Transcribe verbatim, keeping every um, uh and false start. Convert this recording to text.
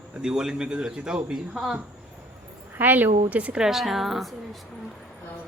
દીવો લઈને મેં કીધું રચિતા ઊભી છે. હા. હેલો, જય શ્રી કૃષ્ણ.